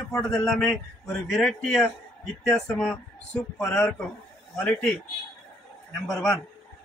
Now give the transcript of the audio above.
போடுறது எல்லாமே ஒரு வெரைட்டியாக வித்தியாசமாக சூப்பராக இருக்கும். Quality number 1.